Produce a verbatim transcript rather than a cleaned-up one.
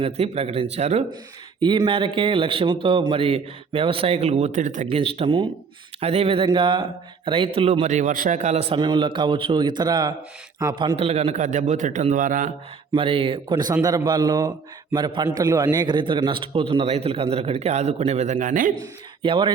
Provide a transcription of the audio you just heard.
సంగతి ప్రకటించారు. ఈ మేరకే లక్ష్యంతో మరి వ్యవసాయకులకు ఒత్తిడి తగ్గించటము, అదేవిధంగా రైతులు మరి వర్షాకాల సమయంలో కావచ్చు, ఇతర పంటలు కనుక దెబ్బతింటం ద్వారా మరి కొన్ని సందర్భాల్లో మరి పంటలు అనేక రీతిలుగా నష్టపోతున్న రైతులకు అందరికీ ఆదుకునే విధంగానే ఎవరైతే.